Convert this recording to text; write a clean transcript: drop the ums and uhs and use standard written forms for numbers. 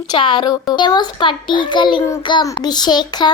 చారు. ఏమో స్ఫటికలింగం అభిషేకం.